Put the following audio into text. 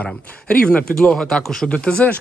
Рівна підлога також у ДТЗ.